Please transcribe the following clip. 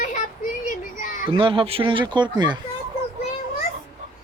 Yapınca bize Bunlar hapşurunca korkmuyor. Kızlarımız.